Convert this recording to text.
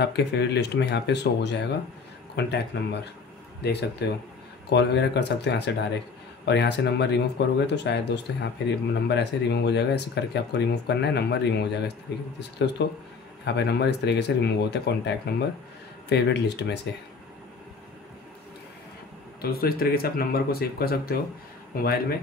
आपके favourite list में यहाँ पे शो हो जाएगा कॉन्टैक्ट नंबर, देख सकते हो, कॉल वगैरह कर सकते हो यहाँ से डायरेक्ट। और यहाँ से नंबर रिमूव करोगे तो शायद दोस्तों यहाँ पे नंबर ऐसे रिमूव हो जाएगा। ऐसे करके आपको रिमूव करना है, नंबर रिमूव हो जाएगा इस तरीके से। जैसे दोस्तों यहाँ पे नंबर इस तरीके से रिमूव होता है contact number favourite list में से। तो दोस्तों इस तरीके से आप नंबर को सेव कर सकते हो मोबाइल में।